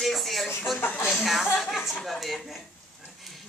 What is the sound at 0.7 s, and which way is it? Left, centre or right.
Speech, left.